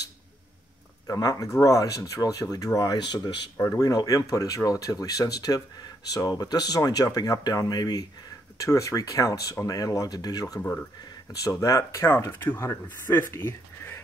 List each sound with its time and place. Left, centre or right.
1.0 s speech: left
8.5 s speech: left
10.6 s speech: left
11.4 s speech: left